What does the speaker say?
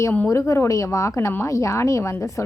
முருகருடைய வாகனமாக யானையை வந்து.